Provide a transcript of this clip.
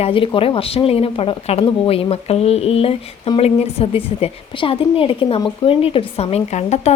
Gradually കുറേ വർഷങ്ങളിങ്ങനെ കടന്നു പോയി മക്കളിൽ നമ്മളിങ്ങനെ ശ്രദ്ധിച്ചത്. പക്ഷേ അതിന്റെ ഇടയ്ക്ക് നമുക്ക് വേണ്ടിയിട്ടൊരു സമയം കണ്ടെത്താ.